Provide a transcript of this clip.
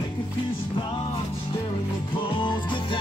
Make a few sparks, staring the cause.